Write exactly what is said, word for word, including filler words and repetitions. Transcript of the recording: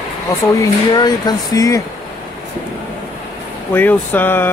Also in here you can see we use uh,